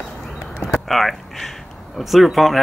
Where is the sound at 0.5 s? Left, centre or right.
Centre.